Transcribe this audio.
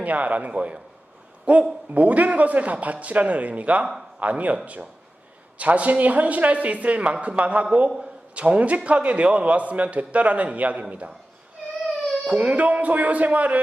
냐라는 거예요. 꼭 모든 것을 다 바치라는 의미가 아니었죠. 자신이 헌신할 수 있을 만큼만 하고 정직하게 내어놓았으면 됐다라는 이야기입니다. 공동소유 생활을